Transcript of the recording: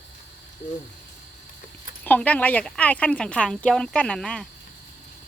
เออ ฮ้องดังหลายอยากอายคันข้างๆ เกี่ยวนำกันนั่นนะ